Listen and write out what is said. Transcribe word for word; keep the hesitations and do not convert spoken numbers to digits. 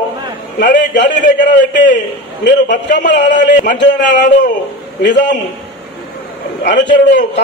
నడి గడి దగ్గర పెట్టి మీరు బతుకమ్మలు ఆడాలి మంచిదని అన్నాడు నిజాం అనుచరుడు.